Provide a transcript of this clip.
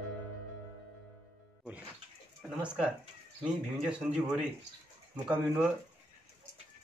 नमस्कार, मी भीमजे संजीव भोरे, मुक्काम.